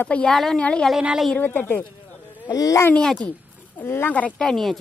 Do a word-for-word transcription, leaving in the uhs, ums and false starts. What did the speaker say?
அப்போ ஏழு ஏழு ஏழு நாலு இருபத்தெட்டு எல்லாம் எண்ணியாச்சு, எல்லாம் கரெக்டாக எண்ணியாச்சு.